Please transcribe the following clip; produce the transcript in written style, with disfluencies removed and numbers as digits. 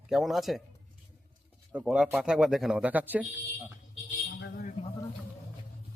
কেমন আছে? তো গলার পাতা একবার দেখে নাও, দেখাচ্ছে।